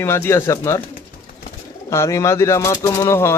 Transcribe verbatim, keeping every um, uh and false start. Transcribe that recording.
মাদি আছে আপনার, আর্মি মাদিরা মাত্র মনে হয়।